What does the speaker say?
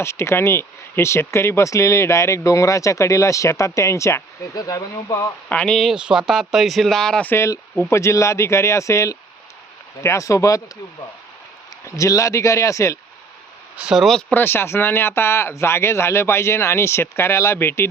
ठिकाणी हे शेतकरी बसलेले डायरेक्ट डोंगराच्या कडेला शेतात त्यांच्या, आणि स्वतः तहसीलदार असेल, उपजिल्हाधिकारी असेल, त्यासोबत जिल्हाधिकारी असेल, सर्वच प्रशासनाने आता जागे झाले पाहिजे आणि शेतकऱ्याला भेटी.